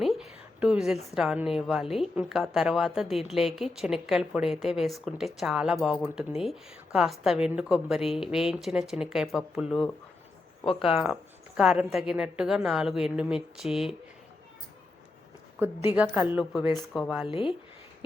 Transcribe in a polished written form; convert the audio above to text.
2 whistles రానివ్వాలి. ఇంకా తర్వాత దీంట్లోకి శనక్కాయల పొడి అయితే వేసుకుంటే చాలా బాగుంటుంది. కాస్త వెండు కొబ్బరి, వేయించిన శనక్కాయ పప్పులు, ఒక కారం తగినట్టుగా 4 ఎండుమిర్చి, కొద్దిగా కల్లుప్పు వేసుకోవాలి.